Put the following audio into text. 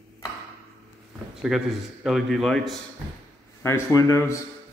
So I got these LED lights, nice windows.